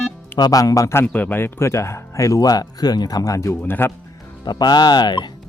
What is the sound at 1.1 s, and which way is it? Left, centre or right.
Speech, left.